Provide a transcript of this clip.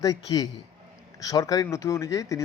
কে? সরকারি নথি অনুযায়ী তিনি।